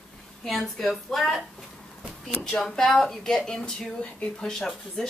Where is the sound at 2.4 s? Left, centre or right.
Centre.